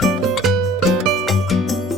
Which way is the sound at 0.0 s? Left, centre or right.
Centre.